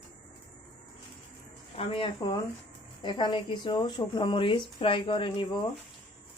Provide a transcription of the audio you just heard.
আমি এখন এখানে কিছু শুকনো মরিচ ফ্রাই করে নিব।